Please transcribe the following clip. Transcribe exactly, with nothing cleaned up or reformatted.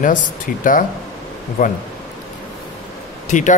Theta one theta.